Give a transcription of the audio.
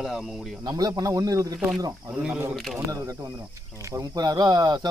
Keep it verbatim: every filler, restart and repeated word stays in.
முடியும்? நம்மளே பண்ணால் ஒன்று இருபது கிட்ட வந்துடும். ஒன்று இருபது கிட்ட ஒன்று இருபது கிட்ட வந்துடும். ஒரு முப்பதாயிரரூவா.